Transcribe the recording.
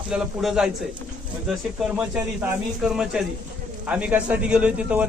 आपल्याला पुढे जायचंय. मग जसे कर्मचारी, तर आम्ही कर्मचारी, आम्ही कशासाठी गेलोय तिथं?